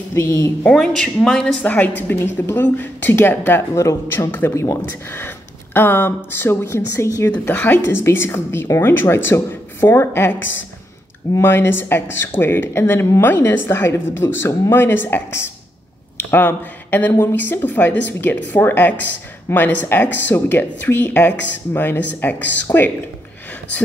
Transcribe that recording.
The orange minus the height beneath the blue to get that little chunk that we want. So we can say here that the height is basically the orange, right? So 4x minus x squared, and then minus the height of the blue, so minus x. And then when we simplify this, we get 4x minus x, so we get 3x minus x squared. So